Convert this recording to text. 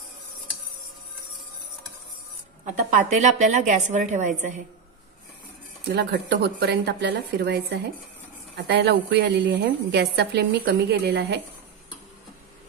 आता पातेला आपल्याला गॅसवर ठेवायचं आहे. याला घट्ट होतपर्यंत आपल्याला फिरवायचं आहे. आता याला उकळी आलेली आहे. गॅसचा फ्लेम मी कमी केलेला आहे.